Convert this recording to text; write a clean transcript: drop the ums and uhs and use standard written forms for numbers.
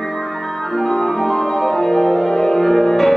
(no speech)